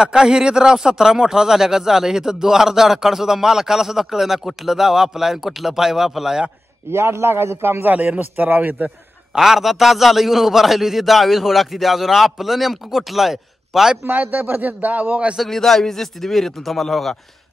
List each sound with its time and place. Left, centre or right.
0.0 s speech: centre
6.9 s a man's voice: right
7.8 s a man's voice: right
9.3 s a man's voice: centre
14.0 s a man's voice: right
15.3 s a man's voice: centre